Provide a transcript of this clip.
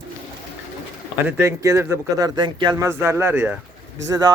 Hani denk gelir de bu kadar denk gelmez derler ya. Bize de.